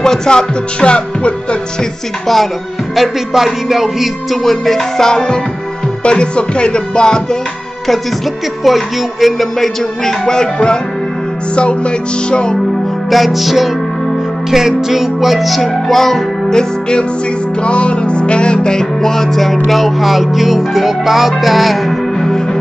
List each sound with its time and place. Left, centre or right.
0.0 s music: centre
3.0 s music: centre; by 7.2 s left
8.6 s music: centre
10.2 s speech: centre
11.5 s music: left
13.1 s music: centre
17.6 s music: left; by 21.9 s centre
22.2 s music: centre